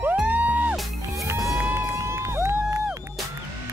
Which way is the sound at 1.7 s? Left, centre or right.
Right.